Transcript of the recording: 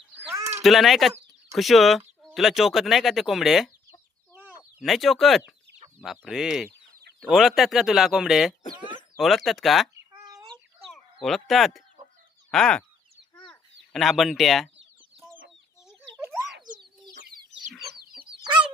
तुला नाही का खुशू, तुला चोकत नाही का ते कोंबडे? नाही चोकत? बापरे, ओळखतात का तुला कोंबडे? ओळखतात का? ओळखतात. हा, आणि हा बंट्या.